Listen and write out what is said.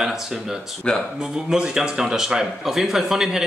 Weihnachtsfilm dazu. Ja. Muss ich ganz klar unterschreiben. Auf jeden Fall von den Herr